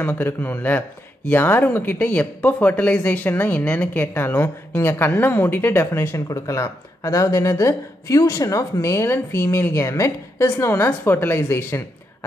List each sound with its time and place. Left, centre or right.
0.1 s speech: left
6.1 s speech: left